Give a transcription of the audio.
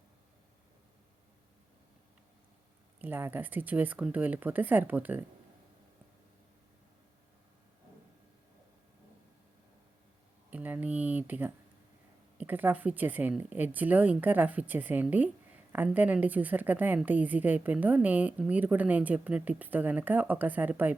ఇలాగా స్టిచ్ వేసుకుంటూ వెళ్ళిపోతే సరిపోతుంది. ఇలా నీట్గా ఇక్కడ రఫ్ ఇచ్చేసేయండి, ఎడ్జ్లో ఇంకా రఫ్ ఇచ్చేసేయండి. అంతేనండి. చూసారు కదా ఎంత ఈజీగా అయిపోయిందో. మీరు కూడా నేను చెప్పిన టిప్స్తో కనుక ఒకసారి పైపింగ్.